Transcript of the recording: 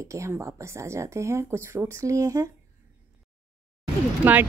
के हम वापस आ जाते हैं। कुछ फ्रूट्स लिए हैं।